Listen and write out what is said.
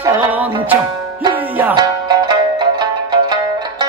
ちょんちょんいや。